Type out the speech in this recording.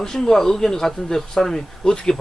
당신과 의견이 같은데 그 사람이 어떻게.